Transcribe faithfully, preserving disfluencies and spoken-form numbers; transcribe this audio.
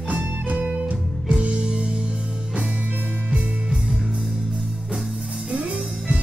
(no speech)